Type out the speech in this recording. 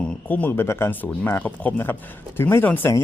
คู่มือใบประกันศูนย์มาครบๆนะครับ ถึงไม่โดนแสง